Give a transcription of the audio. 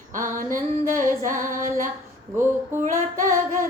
आनंद झाला गोकुळात.